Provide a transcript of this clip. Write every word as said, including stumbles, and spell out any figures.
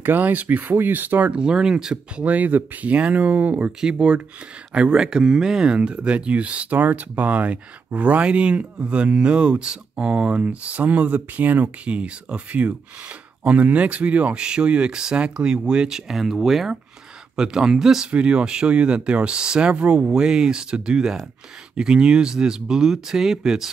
Guys, before you start learning to play the piano or keyboard, I recommend that you start by writing the notes on some of the piano keys, a few. On the next video, I'll show you exactly which and where. But on this video, I'll show you that there are several ways to do that. You can use this blue tape. It's